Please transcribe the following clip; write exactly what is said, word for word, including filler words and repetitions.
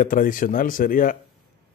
Tradicional sería.